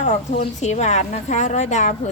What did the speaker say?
ออกโทนสีหวานนะคะร้อยดาวผืน